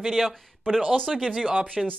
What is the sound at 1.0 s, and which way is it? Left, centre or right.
Speech, centre.